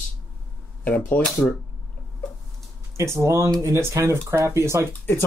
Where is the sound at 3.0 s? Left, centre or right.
Right.